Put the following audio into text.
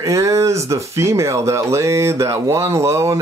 Is the female that laid that one lone